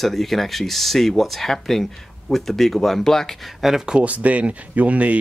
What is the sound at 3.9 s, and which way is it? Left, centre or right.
Speech, right.